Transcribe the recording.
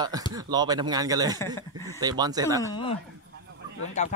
รอไปทำงานกันเลย เตะบอลเสร็จแล้ว โยนกลับ